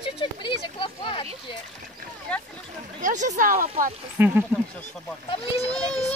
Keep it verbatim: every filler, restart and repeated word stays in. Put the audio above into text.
Чуть-чуть ближе к лопатке. Я уже за лопатку. Поближе подойди.